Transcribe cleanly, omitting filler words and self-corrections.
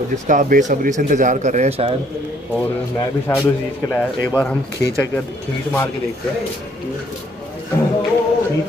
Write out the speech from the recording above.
जिसका आप बेसब्री से इंतज़ार कर रहे हैं शायद, और मैं भी शायद उस चीज़ के लिए एक बार हम खींच मार के देखते हैं। खींच।